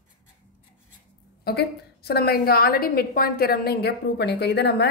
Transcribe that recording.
Okay, so நம்ம இங்கே already mid point தியரம்னு இங்கே ப்ரூவ் பண்ணியிருக்கோம். இதை நம்ம